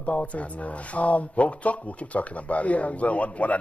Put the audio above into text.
About it. Well, we'll keep talking about it. What are